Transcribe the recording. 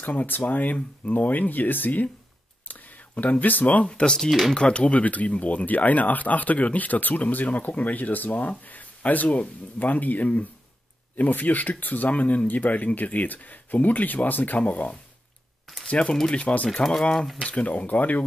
1,29, hier ist sie. Und dann wissen wir, dass die im Quadrupel betrieben wurden. Die eine 8,8er gehört nicht dazu, da muss ich nochmal gucken, welche das war. Also waren die immer 4 Stück zusammen im jeweiligen Gerät. Vermutlich war es eine Kamera. Sehr vermutlich war es eine Kamera. Es könnte auch ein Radio